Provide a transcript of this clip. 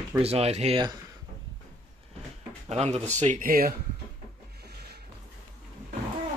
reside here, and under the seat here.